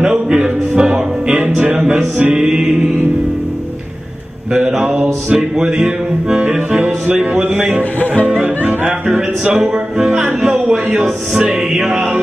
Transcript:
No gift for intimacy. But I'll sleep with you if you'll sleep with me. But after it's over, I know what you'll say. You're a